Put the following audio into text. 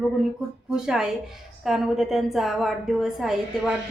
बघून मी खूप खुश आहे, कारण उद्या त्यांचा वाढदिवस आहे. ते वाढदिवस.